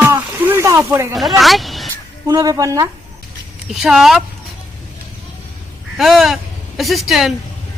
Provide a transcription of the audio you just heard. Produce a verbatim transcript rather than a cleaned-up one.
ফুলটাও পড়ে গেল রে। কোনো ব্যাপার না। সব হ্যাঁ অ্যাসিস্ট্যান্ট।